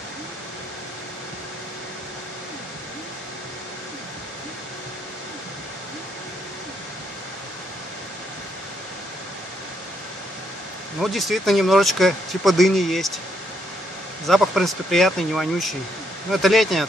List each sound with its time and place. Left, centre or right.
11.0 s speech: centre
14.2 s speech: centre